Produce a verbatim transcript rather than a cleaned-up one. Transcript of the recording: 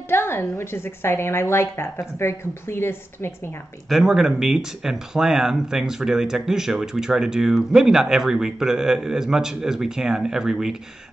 Done, which is exciting, and I like that. That's a very completist, makes me happy. Then we're gonna meet and plan things for Daily Tech News Show, which we try to do maybe not every week, but uh, as much as we can every week.